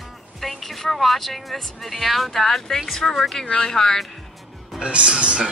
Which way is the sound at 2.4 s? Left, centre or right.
Centre.